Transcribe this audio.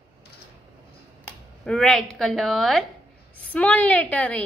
Red color, small letter A.